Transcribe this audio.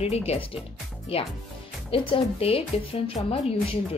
Already guessed it. Yeah, it's a day different from our usual routine.